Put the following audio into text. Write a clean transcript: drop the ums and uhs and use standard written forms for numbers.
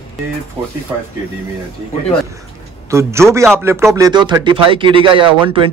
ये 45 KD में है, ठीक है। तो जो भी आप लैपटॉप लेते हो 35 KD का या 120।